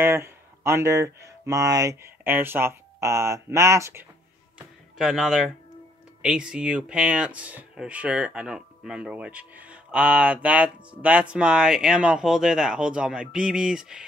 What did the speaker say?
Under my airsoft mask. Got another ACU pants or shirt, I don't remember which. That's my ammo holder that holds all my BBs.